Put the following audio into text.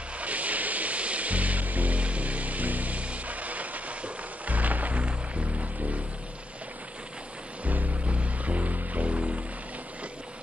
(no speech)